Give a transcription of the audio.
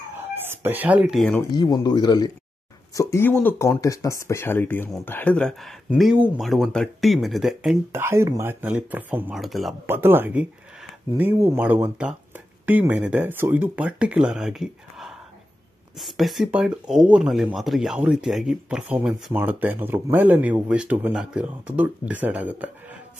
Speciality ಏನು ಈ ಒಂದು ಇದರಲ್ಲಿ? ಸೊ ಈ ಒಂದು ಕಾಂಟೆಸ್ಟ್ನ ಸ್ಪೆಷಾಲಿಟಿ ಏನು ಅಂತ ಹೇಳಿದರೆ, ನೀವು ಮಾಡುವಂಥ ಟೀಮ್ ಏನಿದೆ ಎಂಟೈರ್ ಮ್ಯಾಚ್ನಲ್ಲಿ ಪರ್ಫಾರ್ಮ್ ಮಾಡೋದಿಲ್ಲ. ಬದಲಾಗಿ ನೀವು ಮಾಡುವಂಥ ಟೀಮ್ ಏನಿದೆ, ಸೊ ಇದು ಪರ್ಟಿಕ್ಯುಲರ್ ಆಗಿ ಸ್ಪೆಸಿಫೈಡ್ ಓವರ್ನಲ್ಲಿ ಮಾತ್ರ ಯಾವ ರೀತಿಯಾಗಿ ಪರ್ಫಾರ್ಮೆನ್ಸ್ ಮಾಡುತ್ತೆ ಅನ್ನೋದ್ರ ಮೇಲೆ ನೀವು ಎಷ್ಟು ವಿನ್ ಆಗ್ತಿರೋವಂಥದ್ದು ಡಿಸೈಡ್ ಆಗುತ್ತೆ.